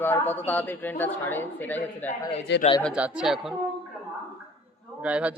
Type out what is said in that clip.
এবার কত তাড়াতাড়ি ট্রেনটা ছাড়ে সেটাই হচ্ছে দেখার। এই যে ড্রাইভার যাচ্ছে এখন, ড্রাইভার।